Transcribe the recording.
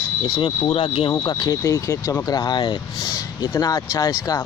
इसमें पूरा गेहूं का खेत ही खेत चमक रहा है। इतना अच्छा इसका।